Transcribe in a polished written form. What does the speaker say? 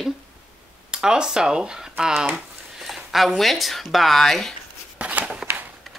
Also, I went by.